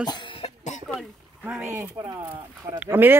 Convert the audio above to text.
Mami. A mí.